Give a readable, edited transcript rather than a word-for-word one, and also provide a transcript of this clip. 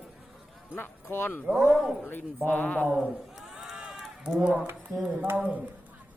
นคร ลง ลินฟ้า เบาๆบวกเจเมา